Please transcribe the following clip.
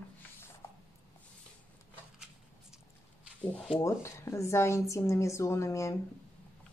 Уход за интимными зонами.